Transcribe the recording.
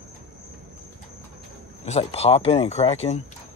It's like popping and cracking.